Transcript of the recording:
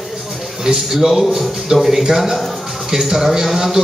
Miss Globe Dominicana, que estará viajando.